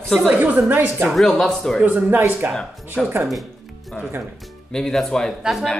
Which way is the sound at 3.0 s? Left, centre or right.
Centre.